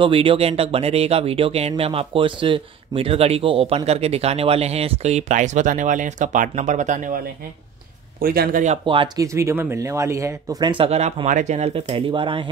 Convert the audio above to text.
तो वीडियो के एंड तक बने रहिएगा। वीडियो के एंड में हम आपको इस मीटर घड़ी को ओपन करके दिखाने वाले हैं, इसकी प्राइस बताने वाले हैं, इसका पार्ट नंबर बताने वाले हैं। पूरी जानकारी आपको आज की इस वीडियो में मिलने वाली है। तो फ्रेंड्स, अगर आप हमारे चैनल पे पहली बार आए हैं।